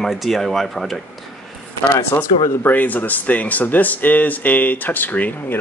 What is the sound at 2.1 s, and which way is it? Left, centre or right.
Speech, left.